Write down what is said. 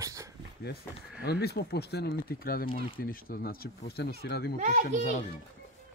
Jeste. Ali mi smo pošteno, niti krademo, niti ništa, znači pošteno si radimo, pošteno zaradimo.